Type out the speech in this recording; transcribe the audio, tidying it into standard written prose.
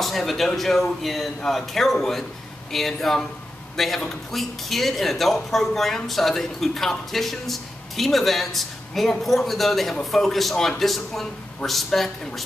Also have a dojo in Carrollwood, and they have a complete kid and adult programs that include competitions, team events. More importantly, though, they have a focus on discipline, respect, and